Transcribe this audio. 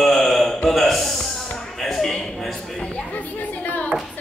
Todas. Nice game, nice play. Dito sila.